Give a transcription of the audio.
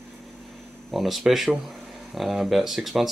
on a special about 6 months